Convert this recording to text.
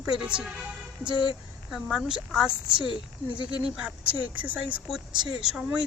পেরেছি যে মানুষ আসছে, নিজেকে নিয়ে ভাবছে, এক্সারসাইজ করছে, সময়।